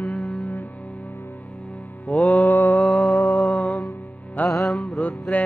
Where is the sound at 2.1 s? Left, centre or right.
Left.